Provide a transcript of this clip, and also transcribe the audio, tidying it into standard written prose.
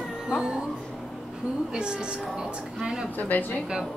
Who is it's kind of It's a veggie? Like a